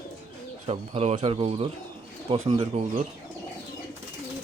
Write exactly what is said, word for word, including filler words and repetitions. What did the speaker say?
সব ভালোবাসার কবুতর, পছন্দের কবুতর।